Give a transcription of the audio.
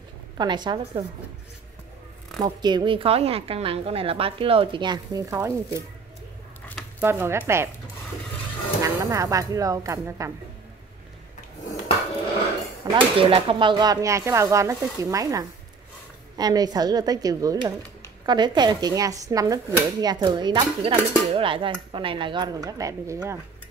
Con này 6 lít luôn. 1 triệu nguyên khối nha, cân nặng con này là 3 kg chị nha, nguyên khối nha chị. Con còn rất đẹp. Nặng lắm hả, 3 kg cầm cho cầm. Con đó chiều là không bao gon nha, cái bao gon nó tới triệu mấy lần. Em đi thử là tới triệu rưỡi lần. Con để theo chị nha, 5 lít rưỡi nha, thường inox chỉ có 5 lít rưỡi lại thôi. Con này là gon còn rất đẹp chị thấy không?